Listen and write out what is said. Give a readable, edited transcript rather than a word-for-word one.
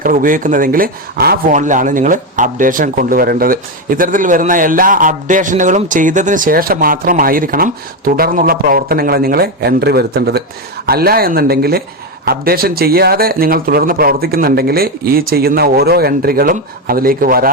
ഉപയോഗിക്കുന്നതെങ്കിൽ ആ ഫോണിലാണ് നിങ്ങൾ അപ്ഡേഷൻ കൊണ്ടുവരേണ്ടത്. ഇത്തരത്തിൽ വരുന്ന എല്ലാ അപ്ഡേഷനുകളും ചെയ്തതിന് ശേഷം മാത്രമായിരിക്കണം തുടർന്നുള്ള പ്രവർത്തനങ്ങളെ നിങ്ങൾ എൻട്രി വരുത്തേണ്ടത്. അല്ല എന്നുണ്ടെങ്കിൽ അപ്ഡേഷൻ ചെയ്യാതെ നിങ്ങൾ തുടർന്ന് പ്രവർത്തിക്കുന്നുണ്ടെങ്കിൽ ഈ ചെയ്യുന്ന ഓരോ എൻട്രികളും അതിലേക്ക് വരാ.